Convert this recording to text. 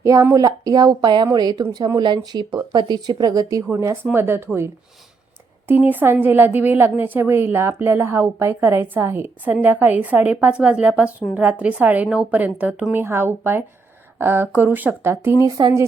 या उपायामुळे तुमच्या मुलांची, पतीची प्रगती होण्यास मदत होईल. तिन्ही सांजेला दिवे लागण्याच्या वेळेला आपल्याला हा उपाय करायचा आहे. संध्याकाळी 5:30 वाजल्यापासून रात्री 9:30पर्यंत तुम्ही हा उपाय करू शकता. तिन्ही सांजे.